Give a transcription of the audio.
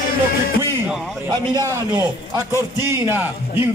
Che qui a Milano, a Cortina, in